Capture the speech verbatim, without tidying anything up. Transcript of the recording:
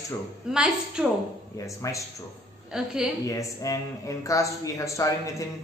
Maestro. Yes, Maestro. Okay. Yes, and in cast we have starring Nitin.